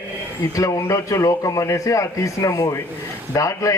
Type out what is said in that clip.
ఇట్లా ఉండొచ్చు లోకం అనేసి ఆ తీసిన మూవీ. దాంట్లో.